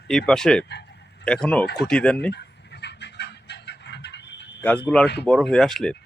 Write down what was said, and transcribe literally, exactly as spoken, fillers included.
এই পাশে এখনও খুঁটি দেননি। গাছগুলো আর একটু বড় হয়ে আসলে।